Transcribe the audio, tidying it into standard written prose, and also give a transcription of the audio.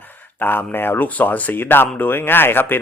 ตามแนวลูกศรสีดำดูง่ายๆครับ